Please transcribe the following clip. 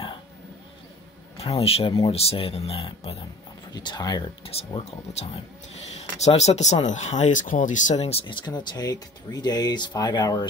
Probably should have more to say than that, but I'm pretty tired because I work all the time. So I've set this on the highest quality settings. It's going to take 3 days, 5 hours.